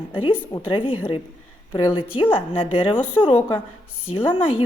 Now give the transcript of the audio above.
Ріс у траві гриб. Прилетіла на дерево сорока, сіла на гілку.